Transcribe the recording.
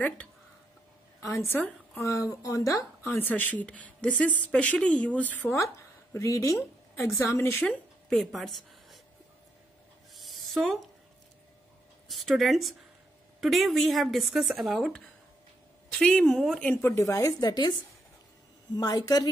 Correct answer on the answer sheet. This is specially used for reading examination papers. So students, today we have discussed about three more input device, that is mica.